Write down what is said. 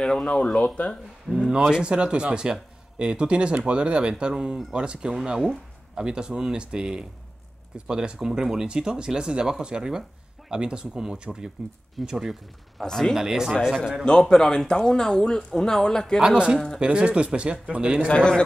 Era una olota. No, ese era tu especial. Tú tienes el poder de aventar un, ahora sí que una U, avientas un, que podría ser como un remolincito. Si le haces de abajo hacia arriba, avientas un como chorrillo, un chorrillo. ¿Ah, sí? Ándale, ese, exacto. No, pero aventaba una ola que era. Ah, no, sí, pero ese es tu especial. Cuando llenes tu barra.